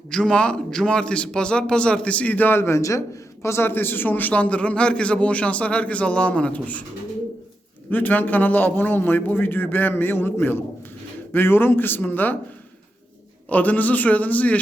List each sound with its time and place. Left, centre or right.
0.1 s a man's voice: centre; by 2.6 s left
2.6 s a man's voice: left
3.4 s a man's voice: left
7.9 s a man's voice: left
13.5 s a man's voice: left